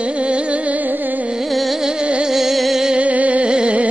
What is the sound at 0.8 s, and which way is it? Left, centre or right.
Carnatic music, right.